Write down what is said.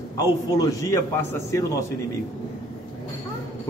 A ufologia passa a ser o nosso inimigo.